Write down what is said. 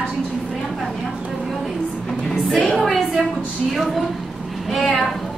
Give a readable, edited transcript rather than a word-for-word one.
De enfrentamento da violência. Sem o executivo.